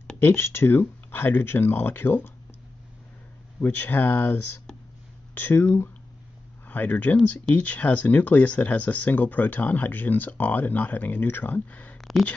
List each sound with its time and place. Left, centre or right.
0.2 s speech: left
3.6 s speech: left
6.7 s speech: left
12.0 s a sound: centre